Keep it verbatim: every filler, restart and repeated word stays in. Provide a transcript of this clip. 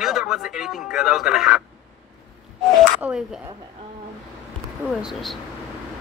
Knew there wasn't anything good that was gonna happen. Oh, wait, okay, okay. Um, who is this?